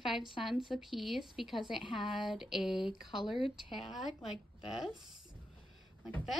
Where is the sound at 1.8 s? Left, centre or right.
Left.